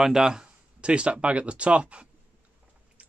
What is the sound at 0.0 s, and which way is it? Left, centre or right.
Speech, centre.